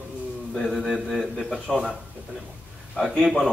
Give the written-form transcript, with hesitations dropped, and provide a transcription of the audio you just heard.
De personas que tenemos. Aquí, bueno,